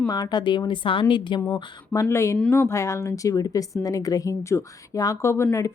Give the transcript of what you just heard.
మాట, దేవుని సాన్నిధ్యము మనలో ఎన్నో భయాల నుంచి విడిపిస్తుందని గ్రహించు. యాకోబును.